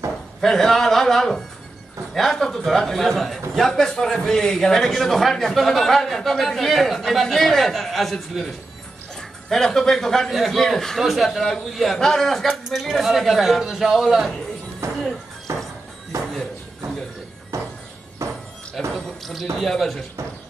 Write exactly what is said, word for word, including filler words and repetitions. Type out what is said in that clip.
Φέρε, ένα άλλο, άλλο, άλλο. Ε, άστο αυτό τώρα, τελειώσαμε. Για πες το ρε φίλε, για να Φέρε εκείνο το χάρτη, αυτό με το χάρτη, αυτό με τις λίρες, με τις λίρες. Άσε τις λίρες. Φέρε αυτό που έχει το χάρτη με τις λίρες. Έχω τόσα τραγούδια. Πάρε ένας χάρτης με λίρες είναι εκεί Αλλά τα πέρα. διόρθωσα όλα. Τις λίρες. Αυτό που, που το διάβασες.